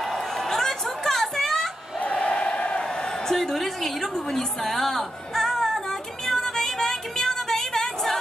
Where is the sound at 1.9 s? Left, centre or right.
Left.